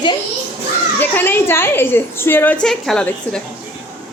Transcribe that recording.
যেখানেই যায় এই যে শুয়ে রয়েছে, খেলা দেখছে, দেখো।